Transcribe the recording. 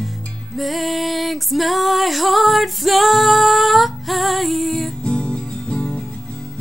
Makes my heart fly.